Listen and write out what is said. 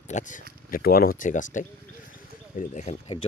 গাছ, এটা টোয়ানো হচ্ছে গাছটাই। এই যে দেখেন একজন।